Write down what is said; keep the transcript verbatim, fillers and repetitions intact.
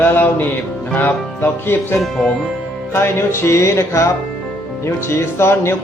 ลาเราหนีบนะครับ เราคีบเส้นผมให้นิ้วชี้นะครับ นิ้วชี้ซ่อนนิ้ว